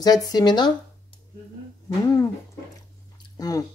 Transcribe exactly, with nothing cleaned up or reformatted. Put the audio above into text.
Взять семена? М-м. М.